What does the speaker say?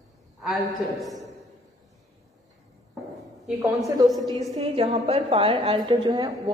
Altars. ये कौन से दो सिटीज थी जहां पर फायर एल्टर जो है वो